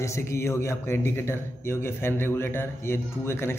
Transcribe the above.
जैसे कि ये हो गया आपका इंडिकेटर, ये हो गया फैन रेगुलेटर, ये two way connection.